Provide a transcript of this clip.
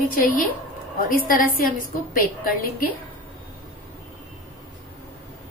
चाहिए। और इस तरह से हम इसको पैक कर लेंगे।